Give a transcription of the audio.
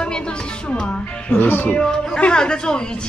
外面都是树啊。都是树。然后还有在做瑜伽。